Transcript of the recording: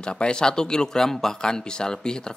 Mencapai 1 kg bahkan bisa lebih.